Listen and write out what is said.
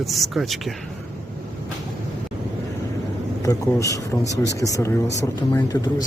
Скачки. Також французькі сири в асортименті, друзі.